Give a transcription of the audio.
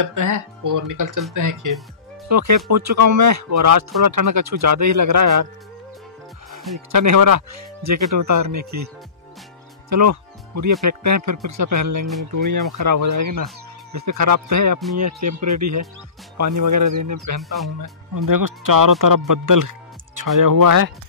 करते हैं और निकल चलते हैं खेत। तो खेत पहुंच चुका हूं मैं, और आज थोड़ा ठंड कछु ज़्यादा ही लग रहा है यार, इच्छा नहीं हो रहा जैकेट उतारने की। चलो उड़िया फेंकते हैं, फिर से पहन लेंगे, नहीं तो उड़िया में ख़राब हो जाएगी ना। वैसे ख़राब तो है अपनी, ये टेम्परेरी है, पानी वगैरह देने में पहनता हूँ मैं। और देखो चारों तरफ बादल छाया हुआ है।